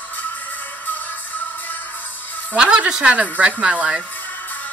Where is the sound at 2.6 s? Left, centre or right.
Centre.